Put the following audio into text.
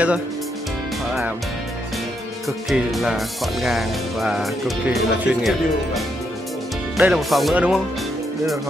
Rồi. Họ làm cực kỳ là gọn gàng và cực kỳ là chuyên nghiệp. Đây là một phòng nữa đúng không? Đây là.